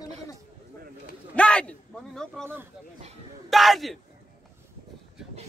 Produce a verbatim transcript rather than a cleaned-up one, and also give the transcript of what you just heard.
Nine. No problem. Ten.